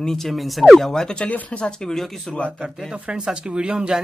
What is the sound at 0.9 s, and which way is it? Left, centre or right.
Speech, centre.